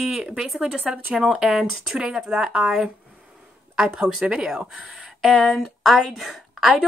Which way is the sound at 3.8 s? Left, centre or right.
Centre.